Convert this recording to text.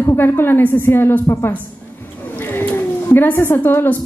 Jugar con la necesidad de los papás. Gracias a todos los